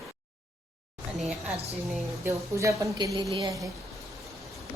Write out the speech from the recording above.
आणि आरचीने देवपूजा पण केलेली आहे.